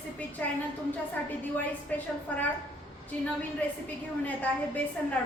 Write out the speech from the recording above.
Recipe channel तुमच्यासाठी Diwali special फराळची नवीन recipe घेऊन येत आहे, बेसन लाडू.